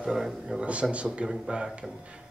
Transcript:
That I, the sense of giving back and